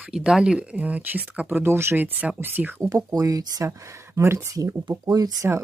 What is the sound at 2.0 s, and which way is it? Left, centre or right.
Speech, right.